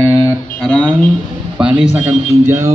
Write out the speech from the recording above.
Sekarang Pak Anies akan meninjau.